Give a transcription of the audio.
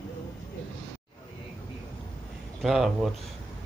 Да, вот.